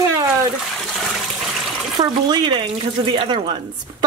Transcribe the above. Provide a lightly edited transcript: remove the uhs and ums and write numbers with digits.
For bleeding because of the other ones.